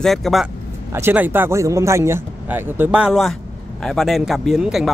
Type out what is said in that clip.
Z các bạn. Trên này chúng ta có hệ thống âm thanh nhé. Đấy, có tới 3 loa. Đấy, và đèn cảm biến cảnh báo.